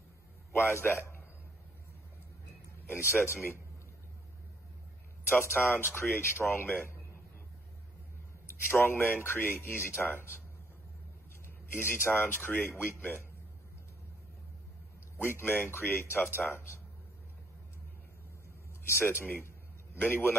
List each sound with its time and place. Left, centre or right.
0.5 s a man's voice: left
2.9 s a man's voice: left
5.3 s a man's voice: left
8.5 s a man's voice: left
11.4 s a man's voice: left
15.1 s a man's voice: left
18.9 s a man's voice: left